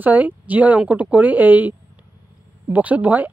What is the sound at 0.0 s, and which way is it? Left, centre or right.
Speech, right.